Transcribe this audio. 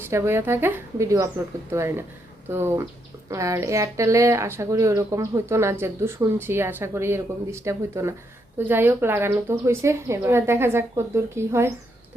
Disturb হয়ে থাকে, video upload করতে পারি না। তো আর এয়ারটেলে আশা করি ওরকম হইতো না, যেহেতু শুনছি আশা করি এরকম ডিস্টার্ব হইতো না। তো যাই হোক, লাগানো তো হয়েছে, এবার দেখা যাক কতদূর কি হয়।